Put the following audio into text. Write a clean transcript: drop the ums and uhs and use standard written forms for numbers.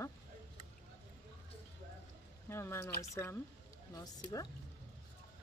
Nomala n'oyisaamu n'osiba.